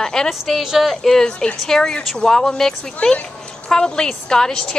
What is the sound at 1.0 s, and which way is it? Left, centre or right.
A woman's voice, centre.